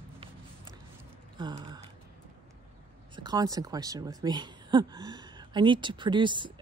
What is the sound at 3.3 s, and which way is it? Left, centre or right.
Speech, centre.